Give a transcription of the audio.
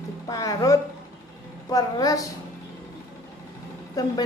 Diparut, peres tempe.